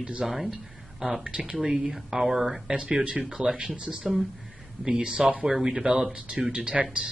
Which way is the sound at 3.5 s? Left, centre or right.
Right.